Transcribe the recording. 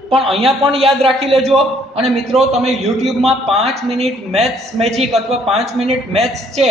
પણ અહીંયા પણ યાદ રાખી લેજો. અને મિત્રો, તમે યુટ્યુબમાં 5 minute maths magic અથવા 5 મિનિટ મેથ્સ છે.